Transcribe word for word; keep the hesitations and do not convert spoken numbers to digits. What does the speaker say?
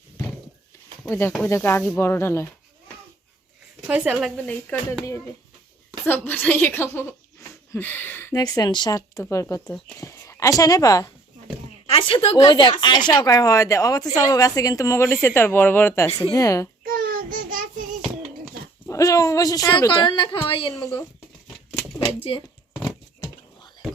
ওই দেখ, ওই দেখ, আগে বড় ডালায়। পয়সা লাগবে না, এই কটা নিয়ে দে, সব বানাইয়ে খাবো। দেখছেন স্বার্থপর কত। আশা নেবা? আশা তো। ওই দেখ, আশা কয় হয় দেখ, অগত সব গাছে কিন্তু মগডি সে তোর বড় বড় তো আছে দেখ। অবশ্য ছোট তো। করোনা খাওয়াইয়েন মগো বাজে।